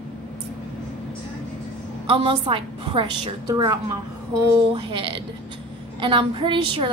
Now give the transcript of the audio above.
Almost like pressure throughout my whole head. And I'm pretty sure